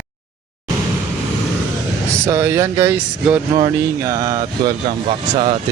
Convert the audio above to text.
So yan guys, good morning at welcome back sa ating